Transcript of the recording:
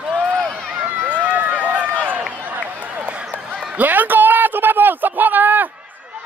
兩個啦，做咩冇 support 啊？